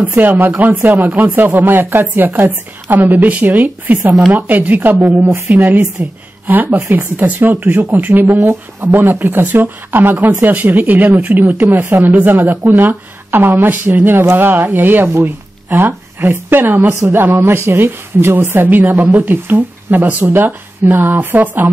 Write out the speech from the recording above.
Sœur, ma grande sœur, ma grande sœur, vraiment ya kati ya kati, à mon bébé chéri, fils à maman, Edwika Bongo, mon finaliste. Hein, bah, félicitations, toujours continuer bongo, ma bonne application. À ma grande sœur chérie, Eliane Ochudi Motema ya Fernando Zanga Dakuna, à ma maman chérie, Nena Barara, ya ye boy. Hein, respect na maman soda, à ma maman chérie, Njoro Sabina, bambote tout, na basoda, na force armée.